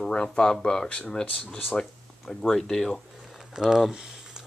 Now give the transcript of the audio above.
Around $5, and that's just like a great deal.